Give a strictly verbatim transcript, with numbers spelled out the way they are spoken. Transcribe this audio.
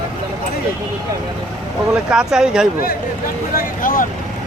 ও বলে কাঁচাই খাইবো।